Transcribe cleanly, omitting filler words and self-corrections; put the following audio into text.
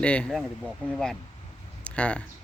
เด้ แรงก็จะบอกผู้ใหญ่บ้าน ค่ะ